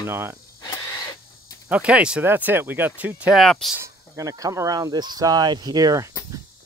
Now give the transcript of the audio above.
Not. Okay, so that's it. We got two taps. We're going to come around this side here.